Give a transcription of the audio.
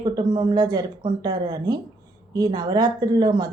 కుటుంబంలో జరుపుకుంటారు అని ఈ నవరాత్రుల్లో.